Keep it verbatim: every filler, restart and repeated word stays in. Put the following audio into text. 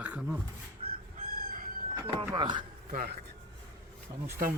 Так, а ну. Опа. Так. А ну став.